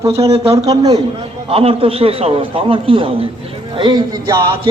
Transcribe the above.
প্রচারের দরকার নেই, আমার তো শেষ অবস্থা, আমার কি হবে, এই যা আছে।